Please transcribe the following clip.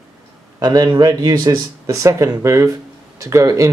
And then red uses the second move to go